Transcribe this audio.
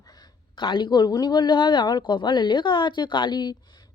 কালি করবুনি বললে হবে? আমার কপালে লেখা আছে কালি।